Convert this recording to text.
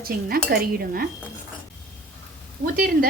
வச்சிங்கன்னா கருகிடுங்க. ஊற்றிருந்த.